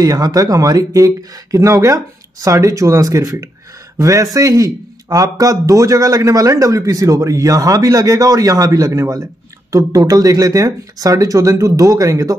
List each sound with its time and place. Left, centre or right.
0.0 s a man's voice: right